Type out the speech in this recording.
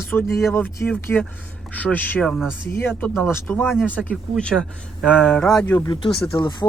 Присутні є в автівці. Що ще в нас є? Тут налаштування всякі куча, радіо, блютуси, телефон.